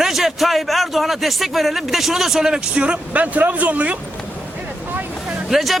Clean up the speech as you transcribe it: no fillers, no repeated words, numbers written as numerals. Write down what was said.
Recep Tayyip Erdoğan'a destek verelim. Bir de şunu da söylemek istiyorum. Ben Trabzonluyum. Recep